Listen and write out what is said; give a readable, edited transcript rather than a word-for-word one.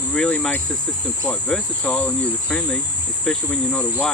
Really makes the system quite versatile and user-friendly, especially when you're not away.